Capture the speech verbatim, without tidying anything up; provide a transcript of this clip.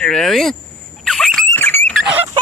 Ready?